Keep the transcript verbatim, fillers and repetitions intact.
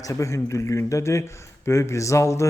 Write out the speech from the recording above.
Mərtəbə hündürlüyündədir. Böyük bir zaldır.